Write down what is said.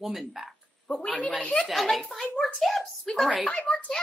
Woman back. But we didn't even hit like 5 more tips. We got 5 more tips.